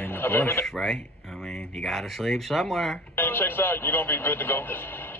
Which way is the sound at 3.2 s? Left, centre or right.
Left.